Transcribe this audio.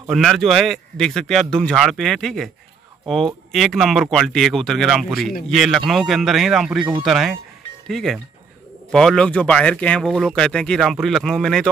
और नर जो है देख सकते हैं आप दुम झाड़ पे है, ठीक है। और एक नंबर क्वालिटी है कबूतर के रामपुरी। ये लखनऊ के अंदर ही रामपुरी कबूतर हैं, ठीक है। बहुत लोग जो बाहर के हैं वो लोग कहते हैं कि रामपुरी लखनऊ में नहीं, तो।